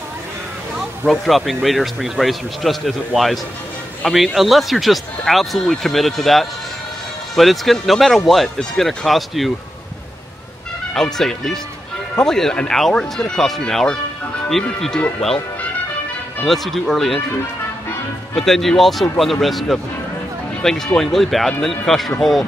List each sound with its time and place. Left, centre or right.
1.0 s a man's voice: centre
10.9 s speech: centre
15.0 s speech: centre
16.4 s speech: centre
18.3 s speech: centre